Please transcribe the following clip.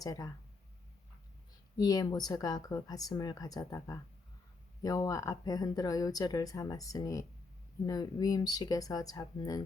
이에 모세가 그 가슴을 가져다가 여호와 앞에 흔들어 요제를 삼았으니 이는 위임식에서 잡는.